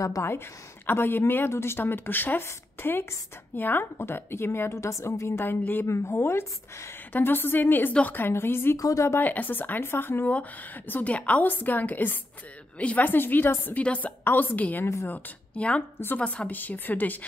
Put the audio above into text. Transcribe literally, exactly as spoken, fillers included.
Dabei. Aber je mehr du dich damit beschäftigst, ja, oder je mehr du das irgendwie in dein Leben holst, dann wirst du sehen, nee, ist doch kein Risiko dabei. Es ist einfach nur so, der Ausgang ist, ich weiß nicht, wie das, wie das ausgehen wird. Ja, sowas habe ich hier für dich.